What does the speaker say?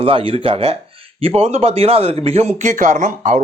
தான் இருக்காங்க. இப்போ வந்து பார்த்தீங்கன்னா அதற்கு மிக முக்கிய காரணம்.